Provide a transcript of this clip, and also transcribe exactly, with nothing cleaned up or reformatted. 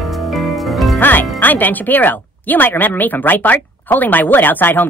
Hi, I'm Ben Shapiro. You might remember me from Breitbart, holding my wood outside Home.